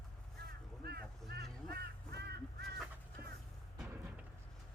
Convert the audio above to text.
이거는 다 보이네요.